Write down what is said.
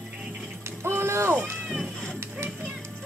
Oh no!